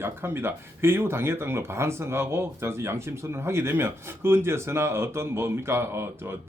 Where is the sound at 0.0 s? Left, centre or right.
Right.